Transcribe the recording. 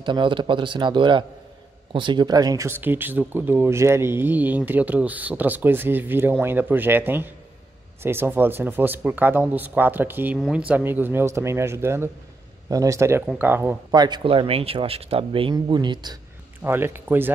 Também outra patrocinadora conseguiu pra gente os kits do GLI, entre outras coisas que virão ainda pro Jetta, hein? Vocês são foda, se não fosse por cada um dos quatro aqui e muitos amigos meus também me ajudando, eu não estaria com o carro particularmente. Eu acho que tá bem bonito. Olha que coisa